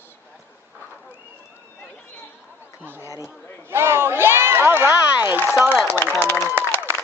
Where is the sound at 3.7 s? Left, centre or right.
Right.